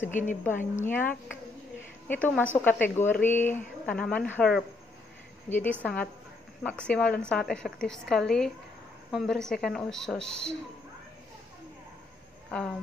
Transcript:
Segini banyak, itu masuk kategori tanaman herb. Jadi sangat maksimal dan sangat efektif sekali membersihkan usus.